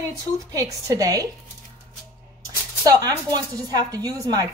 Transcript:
Any toothpicks today, so I'm going to just have to use my